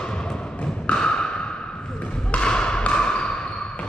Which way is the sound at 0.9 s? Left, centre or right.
Left.